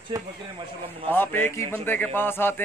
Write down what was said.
अच्छे बकरे माशाल्लाह। आप एक ही बंदे के पास आते।